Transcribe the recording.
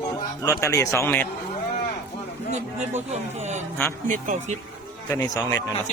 ลอตเตอรี่2 เมตร ในโบทวมแค่ ฮะ เมตร90 ตัวนี้2 เมตรเนาะ